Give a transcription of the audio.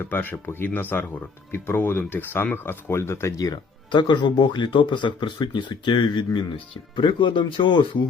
Перший похід на Царгород під проводом тих самих Аскольда та Діра. Також в обох літописах присутні суттєві відмінності. Прикладом цього слугує